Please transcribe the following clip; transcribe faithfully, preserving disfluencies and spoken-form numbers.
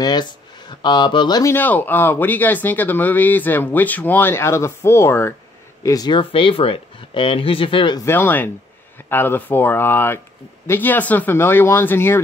Miss. Uh, but let me know, uh, what do you guys think of the movies, and which one out of the four is your favorite? And who's your favorite villain out of the four? Uh, I think you have some familiar ones in here.